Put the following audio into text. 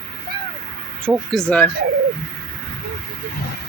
Çok güzel.